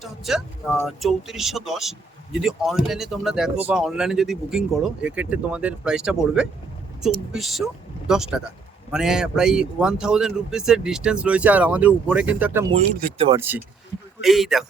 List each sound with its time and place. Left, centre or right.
0.0 s speech: centre
12.7 s speech: centre